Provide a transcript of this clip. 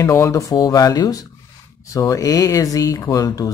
All the four values. So A is equal to